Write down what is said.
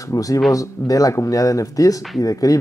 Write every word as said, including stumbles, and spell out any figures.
Exclusivos de la comunidad de N F Ts y de cripto.